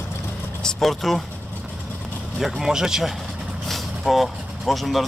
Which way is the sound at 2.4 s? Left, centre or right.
Centre.